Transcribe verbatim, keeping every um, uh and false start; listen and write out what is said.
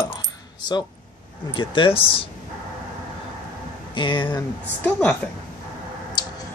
So we get this, and still nothing.